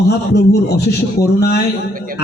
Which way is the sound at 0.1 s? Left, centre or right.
Left.